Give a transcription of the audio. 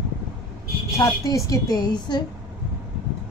छाती इसकी 23।